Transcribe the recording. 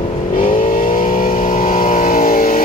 (no speech)